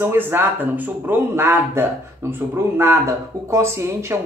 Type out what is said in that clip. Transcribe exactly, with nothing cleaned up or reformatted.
exata, não sobrou nada, não sobrou nada. O quociente é um